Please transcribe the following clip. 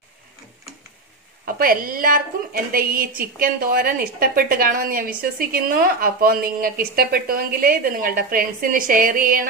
അപ്പോൾ എല്ലാവർക്കും എന്റെ ഈ ചിക്കൻ തോരൻ ഇഷ്ടപ്പെട്ട് കാണുമെന്ന് ഞാൻ വിശ്വസിക്കുന്നു. അപ്പോൾ നിങ്ങൾക്ക് ഇഷ്ടപ്പെട്ടുവെങ്കിൽ ഇത് നിങ്ങളുടെ ഫ്രണ്ട്സിന് ഷെയർ ചെയ്യണം.